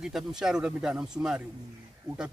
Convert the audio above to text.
Mshahara utapita na msumari.